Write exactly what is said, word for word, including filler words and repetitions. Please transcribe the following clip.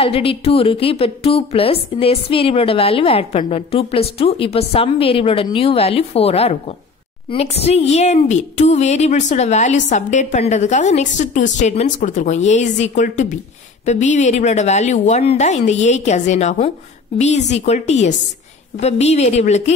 Already two இருக்கு. இப்போ two plus இந்த எஸ் வேரியபிளோட வேல்யூ ஆட் பண்றோம். Two plus two. இப்போ சம் வேரியபிளோட நியூ வேல்யூ ஃபோரா இருக்கும். Next A and B two வேரியபிள்ஸோட values update பண்றதுக்காக next two statements கொடுத்துருக்கோம். A is equal to B. இப்போ B வேரியபிளோட value one தான் இந்த ஏக்கு அசைன் ஆகும். B is equal to S. இப்போ பி வேரியபிளுக்கு.